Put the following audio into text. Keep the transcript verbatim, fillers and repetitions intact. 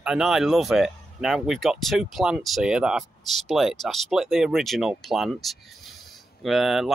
And I love it. Now, we've got two plants here that I've split. I split the original plant uh,